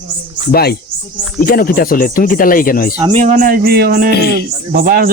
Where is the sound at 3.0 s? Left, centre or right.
Right.